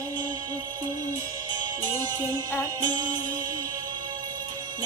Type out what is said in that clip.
Looking at me.